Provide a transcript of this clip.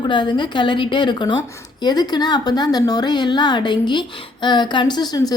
கூடாதுங்க, கிளறிட்டே இருக்கணும். எதுக்குன்னா அப்போ தான் அந்த நுரையெல்லாம் அடங்கி கன்சிஸ்டன்சி.